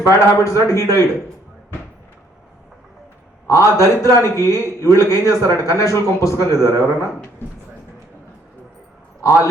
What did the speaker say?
Bad habits that he died. ఆ దరిద్రానికి వీళ్ళకి ఏం చేస్తారంటే, కన్యాశుల్కం పుస్తకం చదివారు ఎవరైనా? ఆ.